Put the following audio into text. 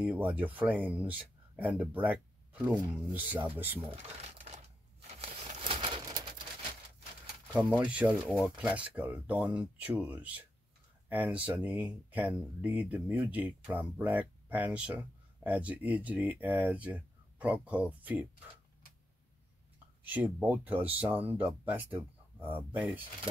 Was flames and black plumes of smoke. Commercial or classical, don't choose. Anthony can read music from Black Panther as easily as Prokofiev. She bought her son the best bass.